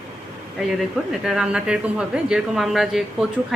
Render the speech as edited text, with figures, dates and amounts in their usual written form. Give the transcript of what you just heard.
এই যে দেখুন, এটা রান্নাটা এরকম হবে, যেরকম আমরা যে কচু খাই।